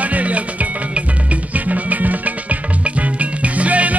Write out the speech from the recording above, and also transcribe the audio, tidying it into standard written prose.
Na-eri.